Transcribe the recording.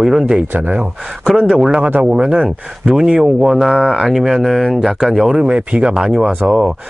이런 데 있잖아요. 그런데 올라가다 보면은 눈이 오거나 아니면은 약간 여름에 비가 많이 와서